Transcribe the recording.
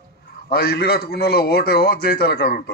ఆ ఇల్లు కట్టుకున్న వాళ్ళ ఓటేమో జగిత్యాల కాడ ఉంటుంది.